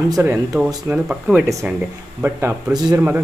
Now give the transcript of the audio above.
Answer ఎంత వస్తుందని పక్కన పెట్టేసేయండి, బట్ ఆ ప్రొసీజర్ మాత్రం.